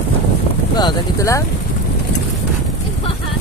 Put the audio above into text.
Ba, ganito lang?